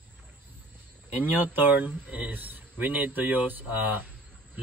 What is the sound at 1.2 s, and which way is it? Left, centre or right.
Speech, centre.